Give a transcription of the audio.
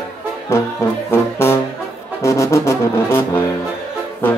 (no speech)